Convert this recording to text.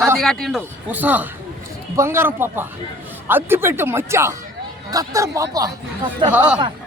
అది కట్టిండు. ఉసా బంగారం పాప, అగ్గిపెట్టు మచ్చ, కత్తెర పాప.